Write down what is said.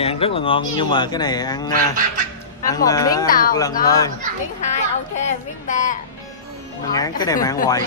Ăn rất là ngon nhưng mà cái này ăn một miếng đầu một lần ngon, thôi. Miếng hai ok, miếng ba. Mình ăn cái này mà ăn hoài.